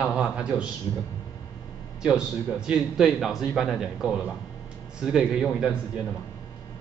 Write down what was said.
的话，它就有十个，就有十个。其实对老师一般来讲也够了吧，十个也可以用一段时间的嘛。